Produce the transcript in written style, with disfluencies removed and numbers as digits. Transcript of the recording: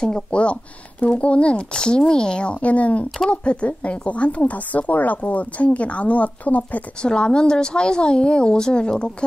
챙겼고요. 요거는 김이에요. 얘는 토너패드? 이거 한 통 다 쓰고 오려고 챙긴 아누아 토너패드. 그래서 라면들 사이사이에 옷을 이렇게